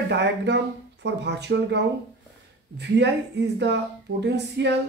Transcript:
Diagram for virtual ground. Vi is the potential.